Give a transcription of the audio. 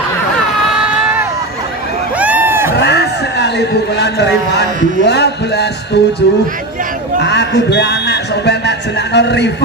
Keras sekali pukulan Rifan, 12-7. Aku duwe anak sampean tak jenakno Rifan.